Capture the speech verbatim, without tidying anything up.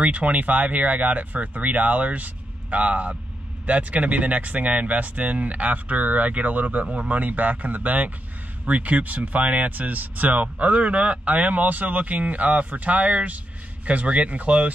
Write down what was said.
three twenty-five here. I got it for three dollars. Uh, that's gonna be the next thing I invest in after I get a little bit more money back in the bank, recoup some finances. So other than that, I am also looking uh, for tires because we're getting close.